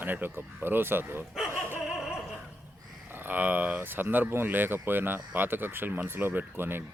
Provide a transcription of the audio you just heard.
అనే ఒక భరోసాతో ఆ సందర్భం లేకపోయినా పాత కక్షలు మనసులో పెట్టుకొని.